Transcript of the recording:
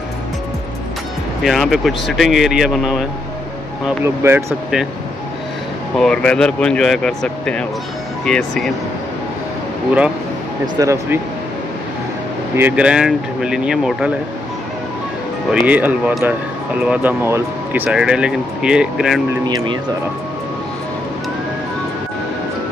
यहाँ पे कुछ सिटिंग एरिया बना हुआ है, आप लोग बैठ सकते हैं और वेदर को एंजॉय कर सकते हैं। और ये सीन पूरा इस तरफ भी, ये grand millennium hotel है और ये अलवादा है, अलवादा मॉल की साइड है, लेकिन ये ग्रैंड मिलेनियम ही है सारा।